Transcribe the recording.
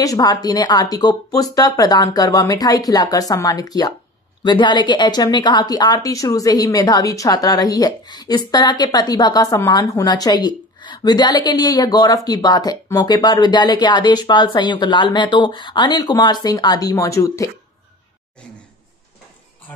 भारती ने आरती को पुस्तक प्रदान कर व मिठाई खिलाकर सम्मानित किया। विद्यालय के HM ने कहा कि आरती शुरू से ही मेधावी छात्रा रही है, इस तरह के प्रतिभा का सम्मान होना चाहिए। विद्यालय के लिए यह गौरव की बात है। मौके पर विद्यालय के आदेशपाल संयुक्त लाल महतो, अनिल कुमार सिंह आदि मौजूद थे।